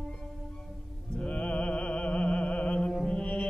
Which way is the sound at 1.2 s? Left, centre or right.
Left.